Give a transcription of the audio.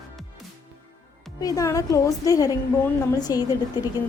അപ്പോൾ ഇതാണ് closed herring bone നമ്മൾ ചെയ്തെടുത്തിരിക്കുന്നത്.